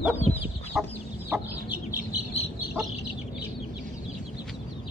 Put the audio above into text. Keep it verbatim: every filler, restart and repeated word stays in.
(no speech)